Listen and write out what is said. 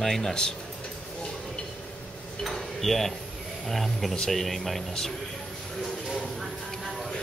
Minus. Yeah, I am going to say an A minus.